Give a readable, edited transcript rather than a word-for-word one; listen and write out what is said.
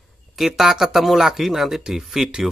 Kita ketemu lagi nanti di video.